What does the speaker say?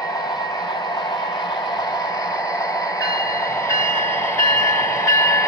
(no speech)